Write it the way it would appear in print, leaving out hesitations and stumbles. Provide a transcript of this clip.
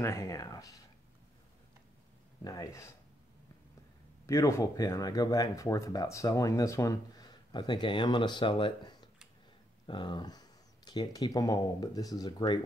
And a half. Nice. Beautiful pen. I go back and forth about selling this one. I think I am going to sell it. Can't keep them all, but this is a great